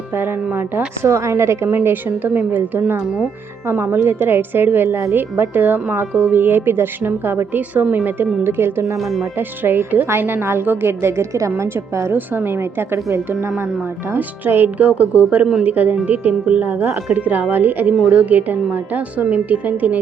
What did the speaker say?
చెప్పారనమాట. సో ఆయన రికమెండేషన్తో మేము వెళ్తున్నాము. మామూలుగా అయితే రైట్ సైడ్ వెళ్ళాలి, బట్ మాకు VIP దర్శనం కాబట్టి సో మేమైతే ముందుకు వెళ్తున్నాం అనమాట. స్ట్రైట్ ఆయన నాలుగో గేట్ దగ్గరికి రమ్మని చెప్పారు. సో మేమైతే అక్కడికి వెళ్తున్నాం అనమాట. స్ట్రైట్ గా ఒక గోపురం ఉంది కదండి, టెంపుల్ లాగా, అక్కడికి రావాలి. అది మూడో గేట్ అనమాట. సో మేము టిఫిన్ తినే